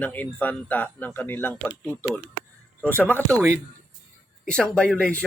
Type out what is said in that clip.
Ng Infanta ng kanilang pagtutol. So sa makatuwid, isang violation.